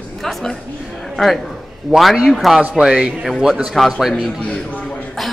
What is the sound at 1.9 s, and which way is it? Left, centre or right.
Speech, centre.